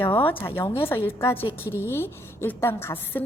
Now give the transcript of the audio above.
자, 0에서 1까지의 길이 일단 같습니다.